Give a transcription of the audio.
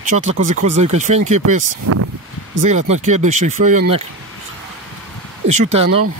Csatlakozik hozzájuk egy fényképész, az élet nagy kérdései följönnek, és utána